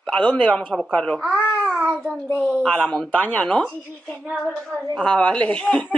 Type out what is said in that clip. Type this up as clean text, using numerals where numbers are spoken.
¿A dónde vamos a buscarlo? Ah, ¿dónde? A la montaña, ¿no? Sí, que no. Ah, vale.